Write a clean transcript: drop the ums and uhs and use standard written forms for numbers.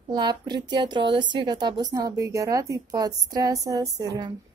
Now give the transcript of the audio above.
Lapkritį atrodo sveikata bus nelabai gera, taip pat stresas ir.